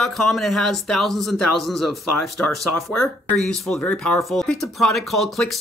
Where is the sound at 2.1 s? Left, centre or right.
Left.